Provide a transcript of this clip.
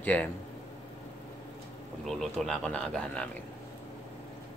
Jem, magluluto na ako ng agahan namin.